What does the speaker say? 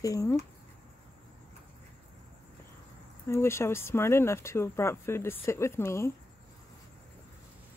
Thing. I wish I was smart enough to have brought food to sit with me.